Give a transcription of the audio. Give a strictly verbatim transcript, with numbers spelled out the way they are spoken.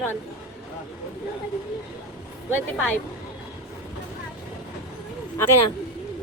Meron. twenty-five. Okay na.